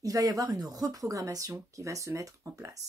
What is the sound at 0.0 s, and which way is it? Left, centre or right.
Speech, right.